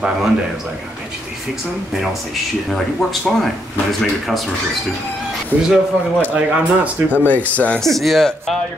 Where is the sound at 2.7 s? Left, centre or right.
Centre.